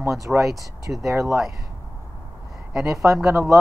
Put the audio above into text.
Someone's rights to their life. And if I'm going to love